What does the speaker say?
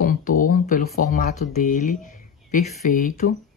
Contorno, pelo formato dele, perfeito.